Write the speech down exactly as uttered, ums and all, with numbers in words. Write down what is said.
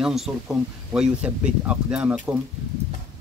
ينصركم ويثبت أقدامكم.